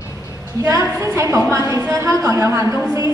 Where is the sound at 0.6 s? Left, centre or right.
Right.